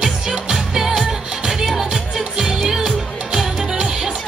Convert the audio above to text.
Kiss you, baby, I'm addicted to you. Can't.